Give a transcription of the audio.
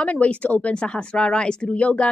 Common ways to open Sahasrara is through yoga,